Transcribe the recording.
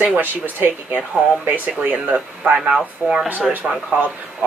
What she was taking at home, basically in the by mouth form. So there's one called